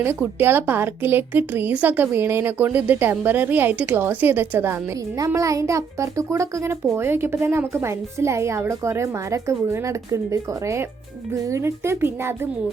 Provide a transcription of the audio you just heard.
കുട്ടികളെ പാർക്കിലേക്ക് ട്രീസ് ഒക്കെ വീണതിനെ കൊണ്ട് ഇത് ടെമ്പററി ആയിട്ട് ക്ലോസ് ചെയ്ത് വെച്ചതാണ്. പിന്നെ നമ്മൾ അതിന്റെ അപ്പുറത്ത് കൂടെ ഒക്കെ ഇങ്ങനെ പോയി നോക്കിയപ്പോൾ തന്നെ നമുക്ക് മനസ്സിലായി അവിടെ കുറേ മരമൊക്കെ വീണെടുക്കുന്നുണ്ട്. കുറേ വീണിട്ട് പിന്നെ അത്